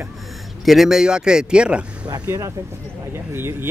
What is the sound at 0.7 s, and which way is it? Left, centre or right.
Speech, centre.